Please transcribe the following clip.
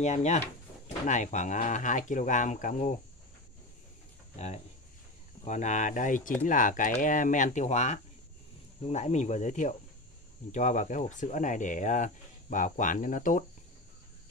Anh em nhá. Cái này khoảng 2 kg cám ngô. Đấy. Còn đây chính là cái men tiêu hóa lúc nãy mình vừa giới thiệu. Mình cho vào cái hộp sữa này để bảo quản cho nó tốt.